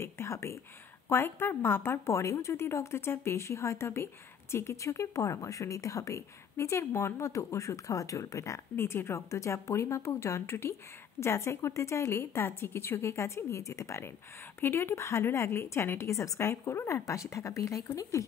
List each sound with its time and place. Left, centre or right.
0.0 s a woman's voice: left